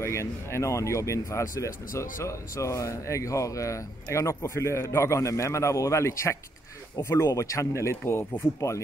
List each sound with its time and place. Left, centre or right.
0.0 s speech: left